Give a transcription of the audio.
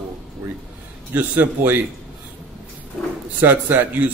We just simply sets that use.